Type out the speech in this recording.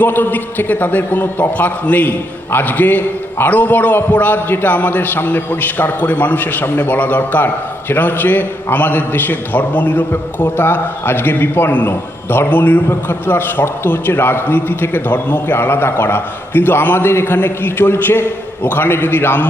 গত দিক থেকে তাদের কোনো তফাৎ নেই। আজকে আরও বড় অপরাধ যেটা আমাদের সামনে পরিষ্কার করে মানুষের সামনে বলা দরকার, সেটা হচ্ছে আমাদের দেশের ধর্মনিরপেক্ষতা আজকে বিপন্ন। ধর্মনিরপেক্ষতার শর্ত হচ্ছে রাজনীতি থেকে ধর্মকে আলাদা করা। কিন্তু আমাদের এখানে কি চলছে? ওখানে যদি রাম